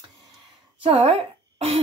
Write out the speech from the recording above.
So,